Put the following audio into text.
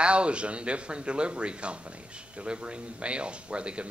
Thousand different delivery companies delivering mail where they could.